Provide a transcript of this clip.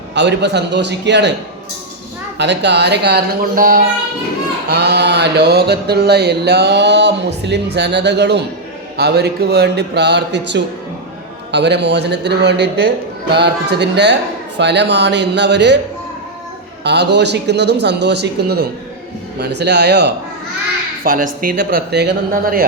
അവരിപ്പോൾ സന്തോഷിക്കുകയാണ്. അതൊക്കെ ആരെ കാരണം കൊണ്ടാ? ആ ലോകത്തുള്ള എല്ലാ മുസ്ലിം ജനതകളും അവർക്ക് വേണ്ടി പ്രാർത്ഥിച്ചു. അവരെ മോചനത്തിന് വേണ്ടിയിട്ട് പ്രാർത്ഥിച്ചതിന്റെ ഫലമാണ് ഇന്നവർ ആഘോഷിക്കുന്നതും സന്തോഷിക്കുന്നതും. മനസ്സിലായോ? ഫലസ്തീന്റെ പ്രത്യേകത എന്താണെന്നറിയാം?